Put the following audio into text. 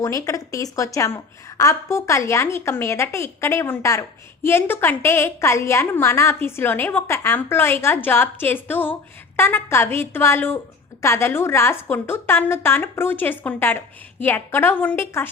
ఇక్కడికి తీసుకొచ్చాము. అప్పు, కళ్యాణ్ ఇక మీదట ఇక్కడే ఉంటారు. ఎందుకంటే కళ్యాణ్ మన ఆఫీసులోనే ఒక ఎంప్లాయీగా జాబ్ చేస్తూ తన కవిత్వాలు, కథలు రాసుకుంటూ తన్ను తాను ప్రూవ్ చేసుకుంటాడు. ఎక్కడో ఉండి.